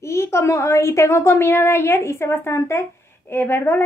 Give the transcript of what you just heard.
Y tengo comida de ayer, hice bastante verdola.